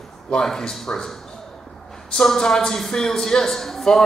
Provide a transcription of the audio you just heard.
like his presence. Sometimes he feels, yes, far